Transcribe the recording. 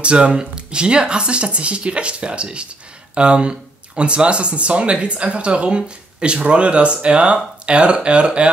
Und hier hast du dich tatsächlich gerechtfertigt. Und zwar ist das ein Song, da geht es einfach darum, ich rolle das R, R, R, R.